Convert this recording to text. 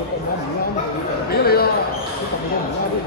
我唔啱，俾你啦，佢揼我唔啱。